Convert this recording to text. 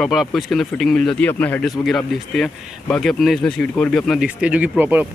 Proper आपको इसके अंदर फिटिंग मिल जाती है, अपना हेडरेस्ट वगैरह आप देखते हैं। बाकी अपने इसमें सीट कवर भी अपना दिखते हैं, जो कि प्रॉपर।